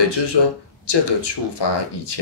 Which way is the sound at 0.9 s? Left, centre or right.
Left.